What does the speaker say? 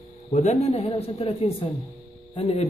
وده ان أنا هنا مثلا 30 ثانية. أنا.